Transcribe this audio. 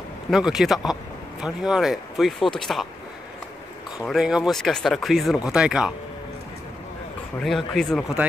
なんか消えた。あ、パニガーレ V4 と来た。これがもしかしたらクイズの答えか。これがクイズの答え。